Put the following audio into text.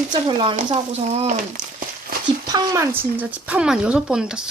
진짜 별로 안 사고선 디팡만 진짜 디팡만 6번 탔어요.